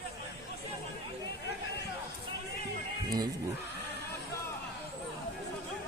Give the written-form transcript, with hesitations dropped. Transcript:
Let's go.